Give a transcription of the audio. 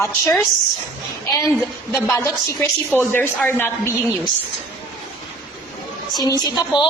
Watchers and the ballot secrecy folders are not being used. Sinisita po.